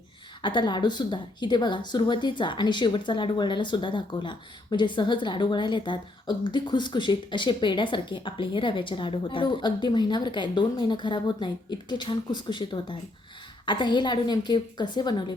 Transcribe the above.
आता लाडूसुद्धा इथे बघा, सुरुवातीचा आणि शेवटचा लाडू वळायला सुद्धा दाखवला, म्हणजे सहज लाडू वळायला येतात. अगदी खुसखुशीत असे पेड्यासारखे आपले हे रव्याचे लाडू होतात. लाडू अगदी महिनाभर काय 2 महिने खराब होत नाहीत, इतके छान खुसखुशीत होतात. आता हे लाडू नेमके कसे बनवले?